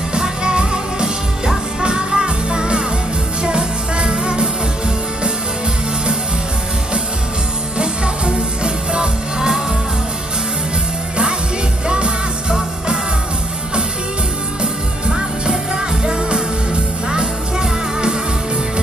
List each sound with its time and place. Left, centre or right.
0.2 s music: centre
7.7 s music: right
11.9 s music: right
14.6 s music: right